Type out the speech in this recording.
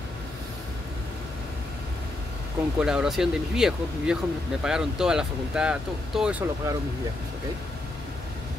Con colaboración de mis viejos. Mis viejos me pagaron toda la facultad, todo eso lo pagaron mis viejos, ¿ok?